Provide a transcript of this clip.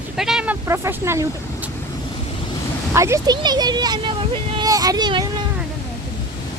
But I'm a professional YouTuber. I just think like that I'm a professional. I don't know.